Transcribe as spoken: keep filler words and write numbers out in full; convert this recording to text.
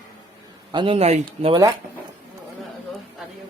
Ano, Nay? Nawala? Ano, ano, ano yung